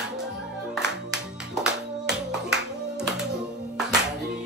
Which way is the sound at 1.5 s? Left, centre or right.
Centre.